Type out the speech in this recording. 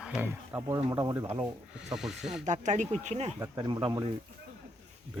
তারপরে মোটামুটি ভালো উৎসাহ করছে। ডাক্তারি করছি না। ডাক্তারি মোটামুটি।